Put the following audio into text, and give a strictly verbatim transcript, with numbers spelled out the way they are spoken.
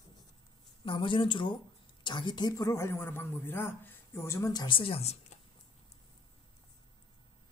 나머지는 주로 자기 테이프를 활용하는 방법이라 요즘은 잘 쓰지 않습니다.